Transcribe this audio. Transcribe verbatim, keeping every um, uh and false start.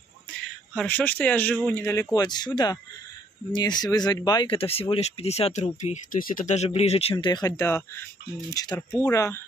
Хорошо, что я живу недалеко отсюда. Мне если вызвать байк, это всего лишь пятьдесят рупий. То есть это даже ближе, чем доехать до Чатарпура.